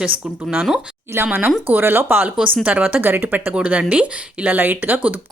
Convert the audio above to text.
చేసుకుంటున్నాను. ఇలా మనం కూరలో పాలు పోసిన తర్వాత గరిటె పెట్టకూడదండి. ఇలా లైట్గా కుదుపుకుంటూ.